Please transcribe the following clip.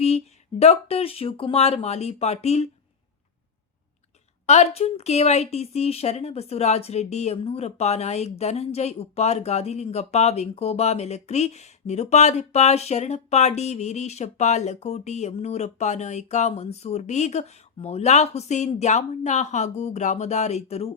Doctor Shivakumar ಮಾಲಿ Patil, Arjun ಕೆವೈಟಿಸಿ, ಶರಣಬಸವರಾಜ್ Reddy, Yamanurappa Nayak, Dhananjay Uppar, Gadilingappa, Venkoba ಮೆಲಕ್ರಿ, ನಿರುಪಾದೆಪ್ಪ, Sharanappa D, Veereshappa ಲಕೋಟಿ, Yamanurappa ನಾಯಕ, ಮನ್ಸೂರ್ ಬೇಗ್, ಮೌಲಾ ಹುಸೇನ್ ದ್ಯಾಮಣ್ಣ ಹಾಗೂ ಗ್ರಾಮದ ರೈತರು.